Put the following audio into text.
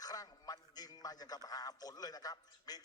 คลั่งมันยิงมาอย่างกับหาฝนเลยนะครับมี